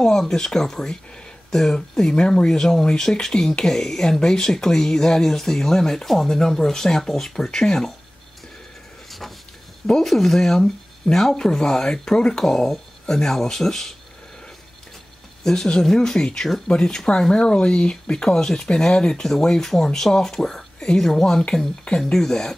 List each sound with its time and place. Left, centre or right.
0.0 s speech: centre
10.0 s speech: centre
15.4 s speech: centre
16.9 s speech: centre